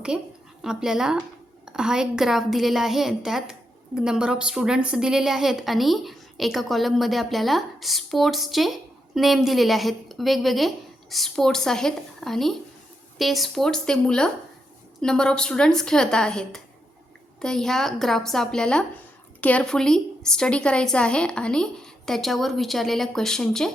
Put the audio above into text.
Okay, आपल्याला हा एक ग्राफ दिलेला आहे, त्यात number of students दिलेले आहेत आणि एका कॉलममध्ये आपल्याला स्पोर्ट्सचे नेम दिलेले आहेत. वेगवेगळे स्पोर्ट्स आहेत आणि ते स्पोर्ट्स ते मुलं, number of students खेळत आहेत. तर ह्या ग्राफचा आपल्याला केअरफुली स्टडी करायचा आहे आणि त्याच्यावर विचारलेल्या क्वेश्चनचे.